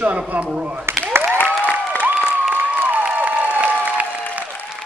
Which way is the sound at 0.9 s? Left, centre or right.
Right.